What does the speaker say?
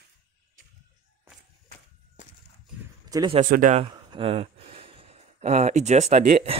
Actually saya sudah adjust tadi.